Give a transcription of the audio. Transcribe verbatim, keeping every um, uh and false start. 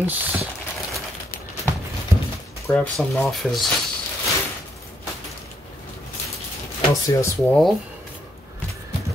Grab some off his L C S wall.